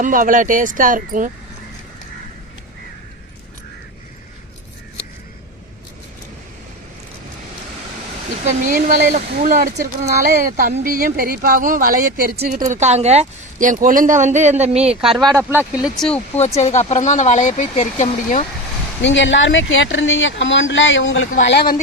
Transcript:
அவ்வளோ டேஸ்ட்டாக இருக்கும். இப்போ மீன் வலையில் கூழம் அடிச்சிருக்கிறதுனால என் தம்பியும் பெரியப்பாவும் வலையை தெரிச்சுக்கிட்டு இருக்காங்க. என் கொழுந்தை வந்து இந்த கருவாடை ஃபுல்லாக கிழிச்சு உப்பு வச்சதுக்கு அப்புறம் தான் அந்த வலையை போய் தெரிக்க முடியும். நீங்கள் எல்லாருமே கேட்டிருந்தீங்க கமெண்டில், உங்களுக்கு வலை வந்து.